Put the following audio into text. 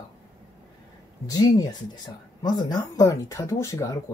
ジーニアスでさ、まずナンバーに他動詞があるこ